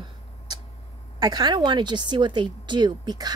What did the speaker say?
I kind of want to just see what they do, because